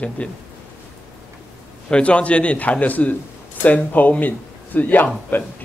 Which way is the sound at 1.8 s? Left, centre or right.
Left.